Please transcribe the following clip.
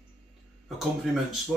Accompaniments.